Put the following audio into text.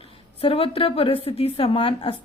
सर्वत्र परिस्थिती समान असते.